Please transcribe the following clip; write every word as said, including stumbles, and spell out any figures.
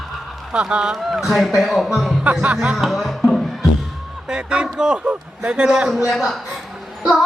ใครแปลออกมั่งเดี๋ยวฉันให้ห้าร้อย เตะตีนกูได้แค่เนี้ย มึงร้องหรือมึงแรปอ่ะ ร้